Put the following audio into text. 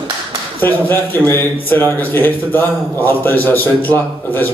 Þeir sem þekkja mig, þeir hafa kannski heyrt þetta og halda að ég sé að svindla, en þeir sem